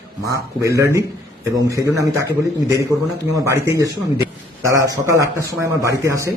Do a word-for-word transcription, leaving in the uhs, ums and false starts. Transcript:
মা খুব এল্ডারলি এবং সেই জন্য আমি তাকে বলি, তুমি দেরি করবো না, তুমি আমার বাড়িতেই এসো। আমি দেখ- তারা সকাল আটটার সময় আমার বাড়িতে আসে।